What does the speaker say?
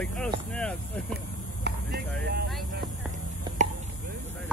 Like, oh snap.